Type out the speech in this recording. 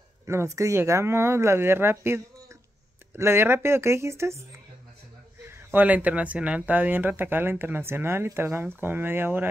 Nomás que llegamos, la vi rápido. ¿La vi rápido? ¿Qué dijiste? La internacional. O la internacional, estaba bien retacada la internacional y tardamos como media hora.